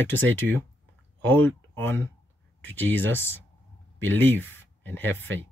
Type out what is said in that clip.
Like to say to you, hold on to Jesus, believe and have faith.